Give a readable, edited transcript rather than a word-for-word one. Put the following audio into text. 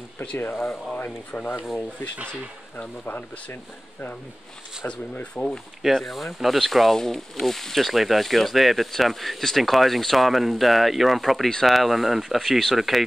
But yeah, I'm aiming for an overall efficiency of 100% as we move forward. Yeah, and I'll just scroll, we'll just leave those girls there. But just in closing, Simon, you're on property sale and a few sort of key